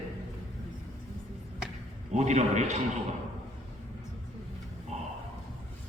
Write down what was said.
어디라 그래요? 장소가?